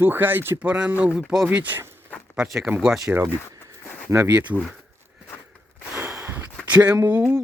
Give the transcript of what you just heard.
Słuchajcie, poranną wypowiedź. Patrzcie, jaka mgła się robi na wieczór. Czemu?